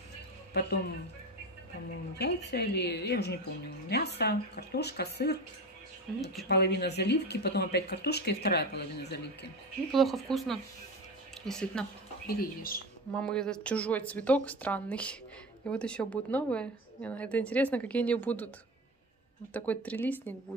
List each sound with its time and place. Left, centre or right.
0.5 s speech: left
2.1 s speech: left
6.5 s speech: left
9.8 s a woman's voice: centre
12.3 s speech: left
13.1 s a woman's voice: centre
19.5 s a woman's voice: centre